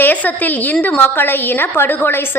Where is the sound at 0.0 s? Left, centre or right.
Left.